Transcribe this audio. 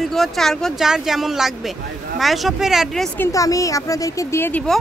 2 গজ 4 গজ যার যেমন লাগবে। ভাইয়ের শপের অ্যাড্রেস কিন্তু আমি আপনাদেরকে দিয়ে দিব।